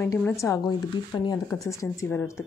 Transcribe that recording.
20 minutes ஆகும் இது beat பண்ணி அந்த கன்சிஸ்டன்சி வர்றதுக்கு.